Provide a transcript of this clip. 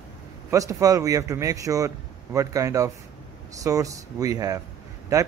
First of all, we have to make sure what kind of source we have. Type